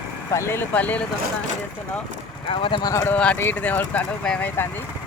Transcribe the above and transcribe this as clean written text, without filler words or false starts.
పల్లీలు పల్లీలు దొంగతనం చేస్తున్నావు. కాకపోతే మనోడు అటు ఇటు దేవుడుతాడు, భయం అవుతుంది.